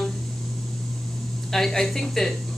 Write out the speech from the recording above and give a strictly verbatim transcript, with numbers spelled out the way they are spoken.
I, I think that.